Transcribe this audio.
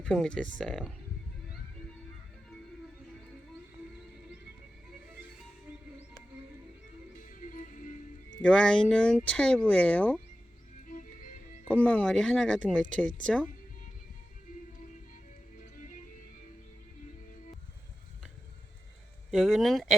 품이 됐어요. 이 아이는 차이브예요. 꽃망울이 하나 가득 맺혀 있죠. 여기는